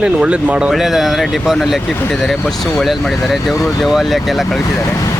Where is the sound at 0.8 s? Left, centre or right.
Centre.